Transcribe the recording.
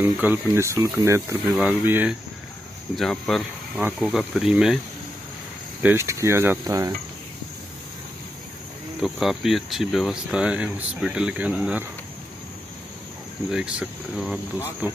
संकल्प निःशुल्क नेत्र विभाग भी है, जहां पर आंखों का फ्री में टेस्ट किया जाता है। तो काफ़ी अच्छी व्यवस्था है हॉस्पिटल के अंदर, देख सकते हो आप दोस्तों।